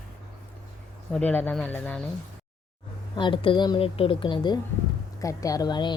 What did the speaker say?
മുടി വളരാൻ നല്ലതാണ്. അടുത്തത് നമ്മൾ ഇട്ട് കൊടുക്കുന്നത് കറ്റാർവാഴയാണ്.